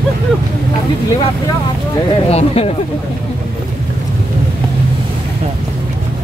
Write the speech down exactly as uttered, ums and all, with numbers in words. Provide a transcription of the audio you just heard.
Tadi dilewati ya aku.